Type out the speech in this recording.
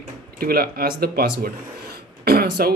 It will ask the password. So